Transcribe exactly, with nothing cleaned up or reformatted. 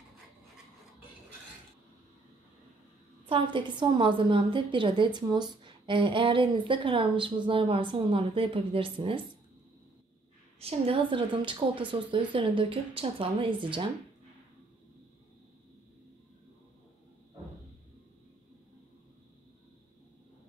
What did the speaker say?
Tarifteki son malzemem de bir adet muz. Eğer elinizde kararmış muzlar varsa onlarla da yapabilirsiniz. Şimdi hazırladığım çikolata sosu da üzerine döküp çatalla ezeceğim.